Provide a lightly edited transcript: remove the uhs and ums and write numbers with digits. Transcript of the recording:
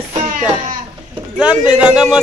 Sika. Nzambe na nga.